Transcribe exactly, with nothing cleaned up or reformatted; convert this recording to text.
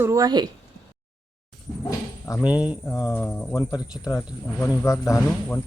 सुरू आहे. आम्ही अ, वन परिक्षेत्रातील वन विभाग डहाणू वन.